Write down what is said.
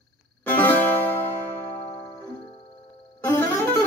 (no speech)